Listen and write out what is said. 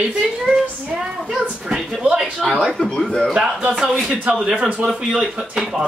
Fingers? Yeah. Yeah, it's pretty good. Well, actually, I like the blue though. That's how we could tell the difference. What if we like put tape on?